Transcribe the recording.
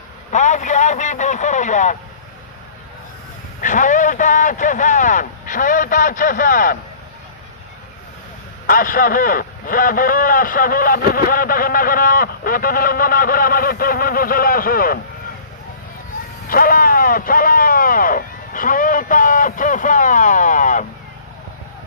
পাঁচ গিয়ার দিয়ে বের করাইয়া। সোহেল তাজ চেসান, সোহেল তাজ চেসান। আশরাফুল জিয়াপুরের আশরাফুল, আপনি যেখানে থাকেন না কেন অতি বিলম্ব না করে আমাদের স্টেজ মঞ্চে চলে আসুন। চালাও চালাও, সোহেল তাজ চেসান।